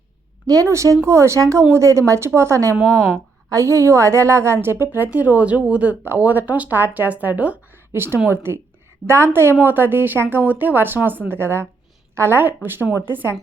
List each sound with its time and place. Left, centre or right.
0.4 s a woman's voice: right